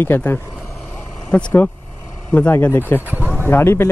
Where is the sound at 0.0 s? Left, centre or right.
Left.